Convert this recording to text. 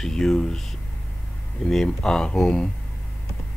To use the name our home.